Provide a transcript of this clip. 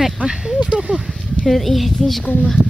Kijk maar. 10 seconden.